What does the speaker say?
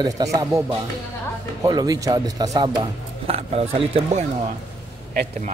De esta boba. Solo bicha de esta saba. Pero saliste bueno. Este.